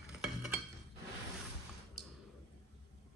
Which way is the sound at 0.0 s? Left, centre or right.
Centre.